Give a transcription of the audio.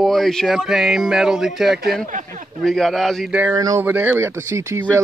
Boy, Champagne metal detecting. We got Ozzie Darren over there. We got the CT.